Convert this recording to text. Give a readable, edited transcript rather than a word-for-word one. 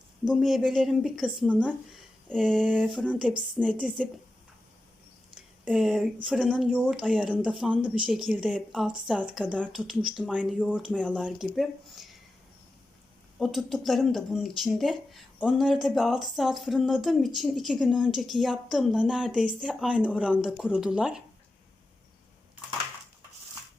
Bu meyvelerin bir kısmını fırın tepsisine dizip fırının yoğurt ayarında fanlı bir şekilde 6 saat kadar tutmuştum, aynı yoğurt mayalar gibi. O tuttuklarım da bunun içinde. Onları tabii 6 saat fırınladığım için 2 gün önceki yaptığımla neredeyse aynı oranda kurudular.